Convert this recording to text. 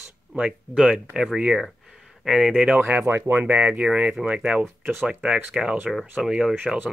like good every year. And they don't have like one bad year or anything like that, just like the Excals or some of the other shells on